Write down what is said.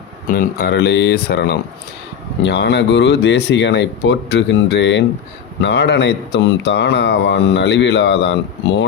நின் அருளே சரணம். ஞானகுரு தேசிகனைப் போற்றுகின்றேன். நாடனைத்தும் தானாவான் நலிவிலாதான்.